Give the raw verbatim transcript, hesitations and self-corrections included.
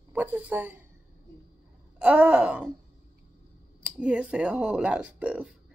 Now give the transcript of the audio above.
What did it say? Um, yeah, it said a whole lot of stuff.